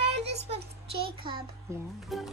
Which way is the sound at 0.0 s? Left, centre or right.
Centre.